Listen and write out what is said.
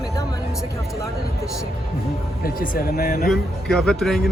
Ama önümüzdeki haftalarda netleşecek. Peki Serenay Hanım. Bugün kıyafet rengini.